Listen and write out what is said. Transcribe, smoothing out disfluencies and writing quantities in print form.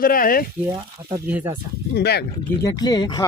आहे. हे हातात घ्यायचा असा. बॅग. घेतले.